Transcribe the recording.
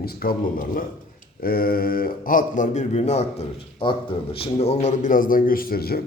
Kablolarla hatlar birbirine aktarılır. Şimdi onları birazdan göstereceğim.